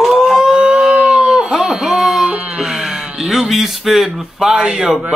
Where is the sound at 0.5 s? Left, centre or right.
Centre.